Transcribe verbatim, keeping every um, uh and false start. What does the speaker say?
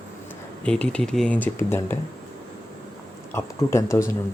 Eighty TTA ఏం చెప్పిద్దంటే up to ten thousand.